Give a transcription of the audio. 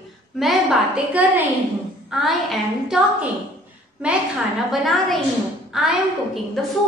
मैं बातें कर रही हूँ। I am talking. मैं खाना बना रही हूँ। I am cooking the food.